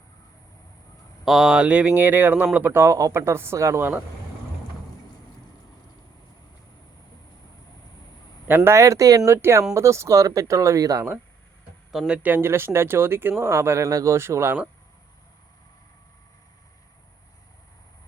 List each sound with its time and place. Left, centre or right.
1.2 s speech: centre; by 3.8 s right
8.4 s speech: right
9.3 s speech: right
12.0 s speech: centre
12.3 s speech: right